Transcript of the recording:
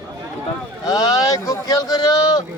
এই খুব খেয়াল করো।